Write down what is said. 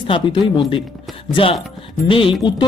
স্থাপিত এই মন্দির, যা নেই উত্তর।